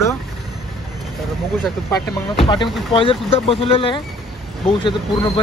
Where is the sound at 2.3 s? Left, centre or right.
Centre.